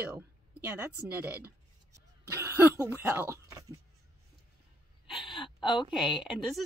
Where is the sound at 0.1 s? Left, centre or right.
Centre.